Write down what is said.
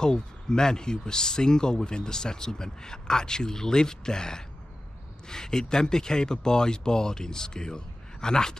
Men who were single within the settlement actually lived there. It then became a boys' boarding school, and after